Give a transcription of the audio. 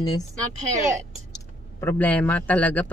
Not parrot. Problema talaga.